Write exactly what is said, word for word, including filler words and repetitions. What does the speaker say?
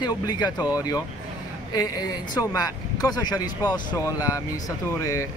Obbligatorio. E, e, insomma, cosa ci ha risposto l'amministratore?